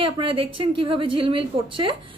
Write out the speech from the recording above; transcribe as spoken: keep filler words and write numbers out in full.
আপনারা দেখছেন কিভাবে ঝিলমিল করছে।